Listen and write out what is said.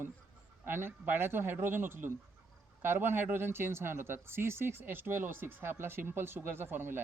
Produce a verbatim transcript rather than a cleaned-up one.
आणि पाण्यातून हायड्रोजन उचलून carbon hydrogen chains तयार होतात. C six H twelve O six हा आपला सिम्पल शुगरचा फॉर्म्युला आहे.